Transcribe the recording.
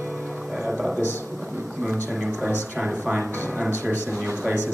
About this moving to a new place, trying to find answers in new places.